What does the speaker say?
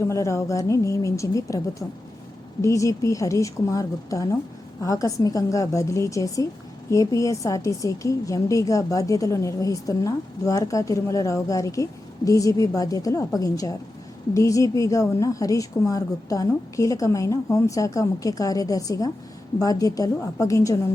తిరుమలరావు గారిని నియమించింది ప్రభుత్వం. డీజీపీ హరీష్ కుమార్ గుప్తాను ఆకస్మికంగా బదిలీ చేసి ఏపీఎస్ఆర్టీసీకి ఎండీగా బాధ్యతలు నిర్వహిస్తున్న ద్వారకా తిరుమలరావు గారికి డీజీపీ బాధ్యతలు అప్పగించారు. డీజీపీగా ఉన్న హరీష్ కుమార్ గుప్తాను కీలకమైన హోంశాఖ ముఖ్య కార్యదర్శిగా బాధ్యతలు అప్పగించనున్నారు.